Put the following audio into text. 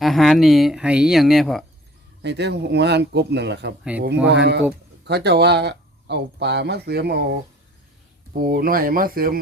อาหารนี่ให้อีหยังแน่พ่อ ให้แต่หัวอาหารกบนั่นแหละครับ ให้หัวอาหารกบ เขาจะว่าเอาปลามาเสริมเอาปูน้อยมาเสริม